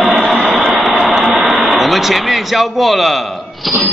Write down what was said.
我们前面教过了。